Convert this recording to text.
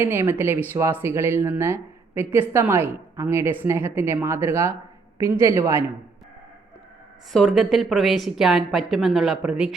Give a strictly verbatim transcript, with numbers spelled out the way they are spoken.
നിയമത്തിലെ വിശ്വാസികളിൽ നിന്ന് വ്യത്യസ്തമായി അങ്ങയുടെ സ്നേഹത്തിന്റെ മാതൃക പിഞ്ചെല്ലുവാനും സ്വർഗത്തിൽ പ്രവേശിക്കാൻ പറ്റുമെന്നുള്ള പ്രതീക്ഷ.